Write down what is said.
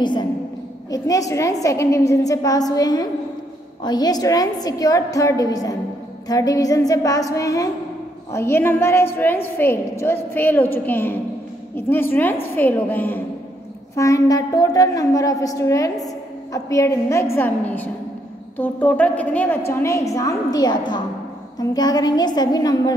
Division, इतने student second division से पास हुए हैं। और ये student secure third division, third division से पास हुए हैं। और ये नंबर है स्टूडेंट्स फेल, जो फेल हो चुके हैं, इतने स्टूडेंट्स फेल हो गए हैं। Find the total number of students appeared in the examination. तो टोटल कितने बच्चों ने एग्ज़ाम दिया था। हम क्या करेंगे, सभी नंबर।